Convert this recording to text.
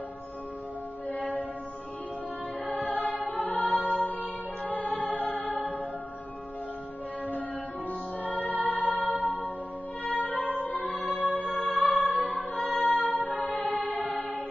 That can see what I must be. And the vision.